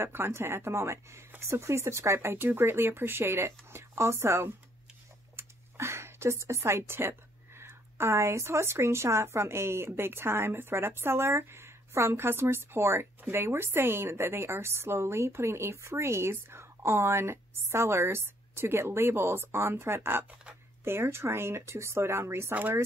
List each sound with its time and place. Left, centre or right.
0.0 s a woman's voice: right
22.5 s speech: right